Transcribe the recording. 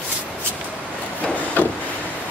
(no speech)